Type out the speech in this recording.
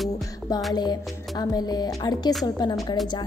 ಬಾಳೆ, ಆಮೇಲೆ ಅಡಿಕೆ ಸ್ವಲ್ಪ ನಮ್ಮ ಕಡೆ ಜಾಸ್ತಿ.